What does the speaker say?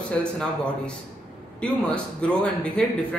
Cells in our bodies. Tumors grow and behave differently.